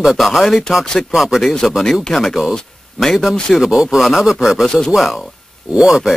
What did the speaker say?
That the highly toxic properties of the new chemicals made them suitable for another purpose as well, warfare.